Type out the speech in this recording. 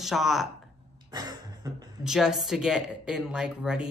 Shot just to get in like ready.